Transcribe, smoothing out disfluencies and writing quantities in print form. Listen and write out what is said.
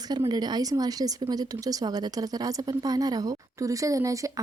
नमस्कार मंडळी, आईस महाराष्ट्र रेसिपीमध्ये तुमचं स्वागत आहे. चला तर आज आपण पाहणार आहोत तुरीच्या दाण्याची.